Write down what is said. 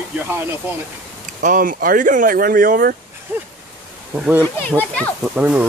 You're high enough on it. Are you gonna like run me over? Wait, let me move.